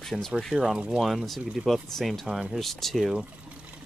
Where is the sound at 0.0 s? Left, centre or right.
Centre.